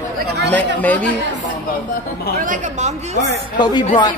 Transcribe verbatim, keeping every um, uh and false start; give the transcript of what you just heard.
May- maybe. Or like a mongoose. Kobe Bryant.